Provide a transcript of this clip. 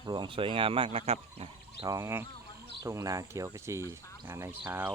รวงสวยงามมากนะครับนะท้อง ทุ่งนาเขียวขจีในเช้า